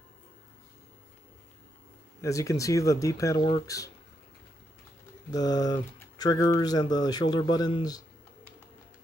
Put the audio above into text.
As you can see, the D-pad works. The triggers and the shoulder buttons.